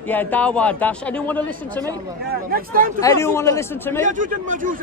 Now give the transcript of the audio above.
Yeah, Dawa Dash. Anyone want to listen to me? Next time. Anyone want to listen to me? Yajuj and Majuj.